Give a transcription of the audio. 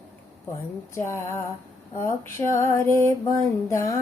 પંચા અક્ષરે બંધાણ.